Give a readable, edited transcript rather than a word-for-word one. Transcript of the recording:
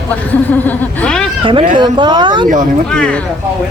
ให้มันถือก่อน เดียวให้มันถือ